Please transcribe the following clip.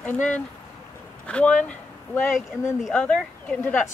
And then one leg and then the other. Get into that.